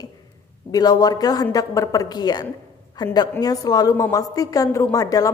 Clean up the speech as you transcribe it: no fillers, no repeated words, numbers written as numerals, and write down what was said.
Bila warga hendak berpergian, hendaknya selalu memastikan rumah dalam